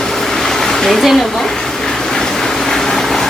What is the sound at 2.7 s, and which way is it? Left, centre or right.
Vehicle, centre.